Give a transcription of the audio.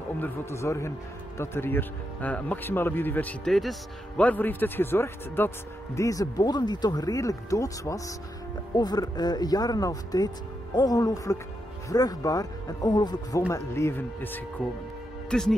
Om ervoor te zorgen dat er hier maximale biodiversiteit is. Waarvoor heeft het gezorgd dat deze bodem, die toch redelijk doods was, over een jaar en een half tijd ongelooflijk vruchtbaar en ongelooflijk vol met leven is gekomen. Het is niet